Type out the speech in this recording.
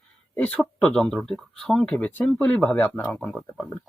এই ছোট্ট যন্ত্রটি খুব সংক্ষেপে সিম্পলি ভাবে আপনারা অঙ্কন করতে পারবেন।